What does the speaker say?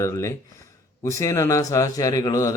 ಹುಸೇನನ ಸಹಚರಿಗಳು.